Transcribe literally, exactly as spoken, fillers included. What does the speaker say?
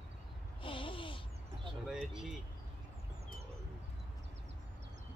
Solechi.